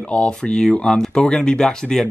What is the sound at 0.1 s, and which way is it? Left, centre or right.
Speech, centre.